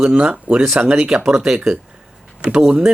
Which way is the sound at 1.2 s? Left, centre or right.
Centre.